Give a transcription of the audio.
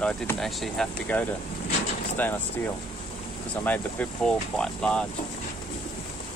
I didn't actually have to go to stainless steel because I made the ball quite large.